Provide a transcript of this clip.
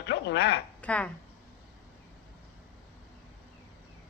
ลงนะ ค่ะ